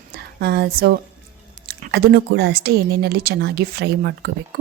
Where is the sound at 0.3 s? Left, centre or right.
Right.